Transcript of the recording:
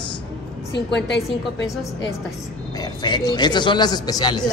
55 pesos estas. Perfecto. Estas son las especiales.